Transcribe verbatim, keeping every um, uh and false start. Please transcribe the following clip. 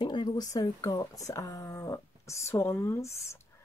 Think they've also got uh, swans.